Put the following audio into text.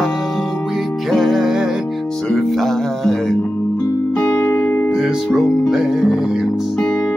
How we can survive this romance.